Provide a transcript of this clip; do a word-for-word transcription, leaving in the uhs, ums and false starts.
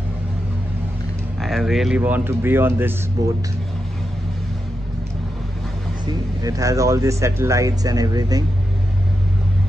I really want to be on this boat. See, it has all the satellites and everything.